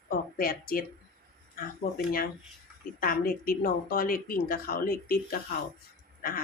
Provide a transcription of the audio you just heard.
ออก 87 อ่ะบ่เป็นหยัง ติดตามเลขติดน้องต่อเลขวิ่งกับเขาเลขติดกับเขานะคะ